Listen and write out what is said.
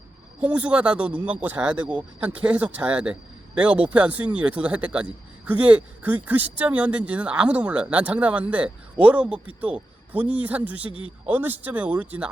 홍수가 나도 눈 감고 자야 되고 그냥 계속 자야 돼. 내가 목표한 수익률에 도달할 때까지. 그게 그 시점이 언젠지는 아무도 몰라요. 난 장담하는데 워런 버핏도 본인이 산 주식이 어느 시점에 오를지는.